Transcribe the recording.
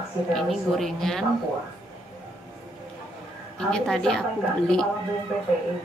Ini gorengan. Ini tadi aku beli.